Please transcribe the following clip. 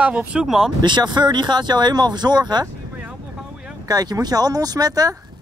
Gaan we op zoek, man. De chauffeur die gaat jou helemaal verzorgen. Kijk, je moet je handen ontsmetten.